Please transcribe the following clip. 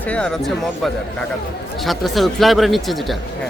আর হচ্ছে মগবাজার, ঢাকাতে। সাত রাস্তা ফ্লাইওভারের নিচে যেটা। হ্যাঁ।